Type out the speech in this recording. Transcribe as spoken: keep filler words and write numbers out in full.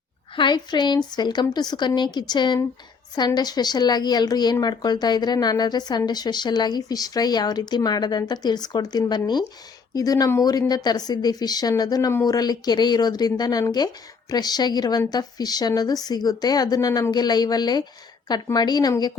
Hi friends, welcome to Sukanya Kitchen. Sunday ಸ್ಪೆಷಲ್ಲಾಗಿ ಎಲ್ಲರೂ ಏನು ಮಾಡ್ಕೊಳ್ತಾ ಇದ್ರೆ, ನಾನಾದರೆ ಸಂಡೇ ಸ್ಪೆಷಲ್ಲಾಗಿ ಫಿಶ್ ಫ್ರೈ ಯಾವ ರೀತಿ ಮಾಡೋದಂತ ತಿಳಿಸ್ಕೊಡ್ತೀನಿ ಬನ್ನಿ. ಇದು ನಮ್ಮೂರಿಂದ ತರಿಸಿದ್ದೆ ಫಿಶ್ ಅನ್ನೋದು. ನಮ್ಮೂರಲ್ಲಿ ಕೆರೆ ಇರೋದ್ರಿಂದ ನನಗೆ ಫ್ರೆಶ್ ಆಗಿರುವಂಥ ಫಿಶ್ ಅನ್ನೋದು ಸಿಗುತ್ತೆ. ಅದನ್ನು ನಮಗೆ ಲೈವಲ್ಲೇ ಕಟ್ ಮಾಡಿ ನಮಗೆ.